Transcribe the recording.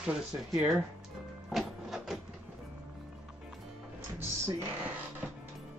Put this in here. Let's see.